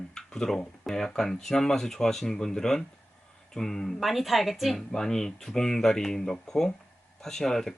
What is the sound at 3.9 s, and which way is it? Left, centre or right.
Speech, centre.